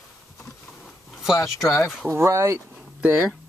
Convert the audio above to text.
Flash drive right there.